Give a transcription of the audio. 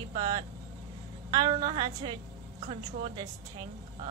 But I don't know how to control this thing.